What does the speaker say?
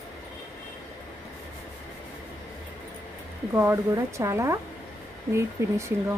God కూడా చాలా neat ఫినిషింగ్గా.